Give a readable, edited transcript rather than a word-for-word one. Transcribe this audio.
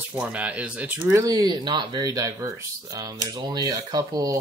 Format is it's really not very diverse. There's only a couple.